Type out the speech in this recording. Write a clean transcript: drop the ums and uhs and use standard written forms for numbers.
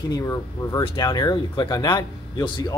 Skinny reverse down arrow. You click on that, you'll see